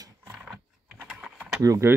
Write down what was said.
Real goose.